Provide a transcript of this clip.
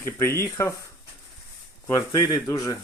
Приїхав, в квартирі дуже.